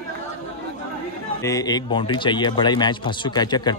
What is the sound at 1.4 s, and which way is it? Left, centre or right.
A man's voice, centre.